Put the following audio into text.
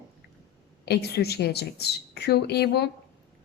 Eksi 3 gelecektir. QI bu.